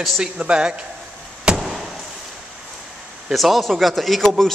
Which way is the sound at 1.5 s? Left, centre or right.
Centre.